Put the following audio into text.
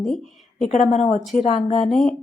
ఇక్కడ మనం వచ్చి రాగానే.